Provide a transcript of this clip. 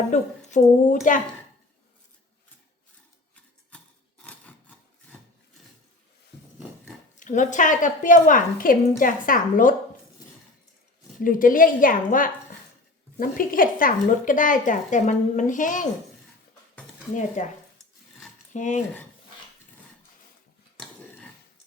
ดุกฟูจ้ะ รสชาติก็เปรี้ยวหวานเค็มจ้ะสามรส หรือจะเรียกอีกอย่างว่า น้ำพริกเห็ดสามรสก็ได้จ้ะแต่มันแห้ง เนี่ยจ้ะ แห้ง